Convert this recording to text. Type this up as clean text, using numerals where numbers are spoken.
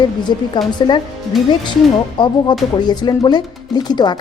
BJP councillor বিবেক সিংহ অবগত করিয়েছিলেন বলে লিখিত আকারে।